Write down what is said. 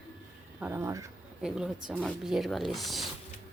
আর আমার এগুলো হচ্ছে আমার বিয়ের বালিশ।